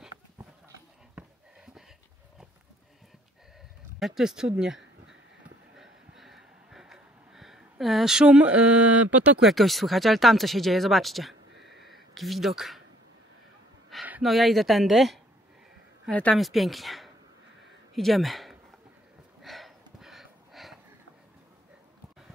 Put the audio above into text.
Jak to jest cudnie. Szum potoku jakiegoś słychać, ale tam co się dzieje, zobaczcie. Jaki widok. No ja idę tędy, ale tam jest pięknie. Idziemy.